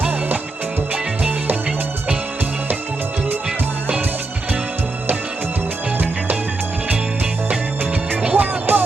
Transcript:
One more.